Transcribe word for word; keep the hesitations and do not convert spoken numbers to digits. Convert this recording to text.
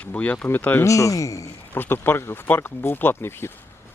Бо я пам'ятаю, що Ні. просто в парк, в парк був платний вхід.